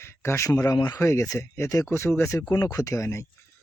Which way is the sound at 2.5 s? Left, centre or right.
Left.